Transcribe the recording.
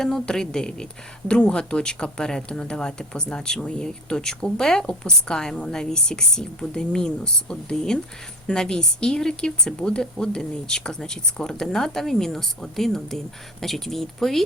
3, 9. Друга точка перетину, давайте позначимо її як точку Б, опускаємо на вісь іксів, буде мінус 1, на вісь y це буде одиничка, значить, з координатами мінус 1, 1. Значить, відповідь.